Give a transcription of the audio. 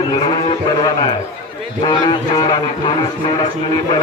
निर्णय पैलवान आहे. जेवढी जोड आणि तेवढी स्पीड असलेली.